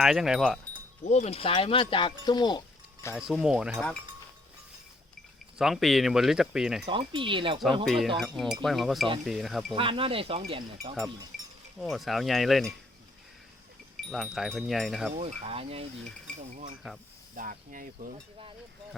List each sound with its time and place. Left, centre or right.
0.0 s speech: centre
1.0 s speech: left
3.2 s speech: centre
5.5 s speech: centre
6.8 s speech: right
7.9 s speech: centre
9.7 s speech: right
11.8 s speech: centre
13.9 s speech: centre
15.1 s speech: right